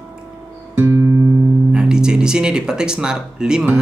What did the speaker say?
Nah, di C di sini dipetik senar 5.